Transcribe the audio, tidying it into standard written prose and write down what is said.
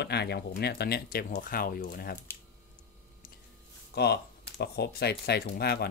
อย่างผมเนี่ยตอนนี้เจ็บหัวเข่าอยู่นะครับ ก็ประคบใส่ถุงผ้าก่อน